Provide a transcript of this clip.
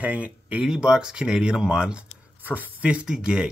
Paying 80 bucks Canadian a month for 50 gig.